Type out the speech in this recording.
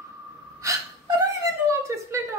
I don't even know how to explain that.